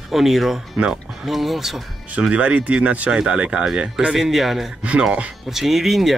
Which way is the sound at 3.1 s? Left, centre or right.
Centre.